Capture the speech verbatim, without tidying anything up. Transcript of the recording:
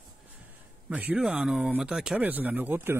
まあ、昼はあのまたキャベツが残ってる。